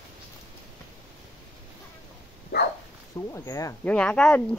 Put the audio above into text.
Xuống rồi kìa. Vô nhà cái.